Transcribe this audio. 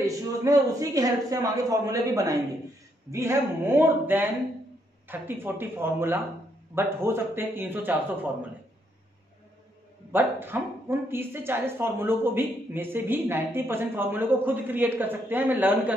Ratios में, और उसी की हेल्प से हम आगे फॉर्मूले भी बनाएंगे। We have more than 30-40 formula, but हो सकते हैं 300-400 फॉर्मूले, बट हम उन 30 से 40 फॉर्मूलों को भी में से भी 90% फॉर्मूले को खुद क्रिएट कर सकते हैं, हमें लर्न।